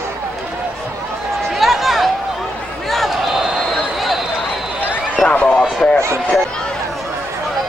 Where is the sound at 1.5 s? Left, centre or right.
Centre.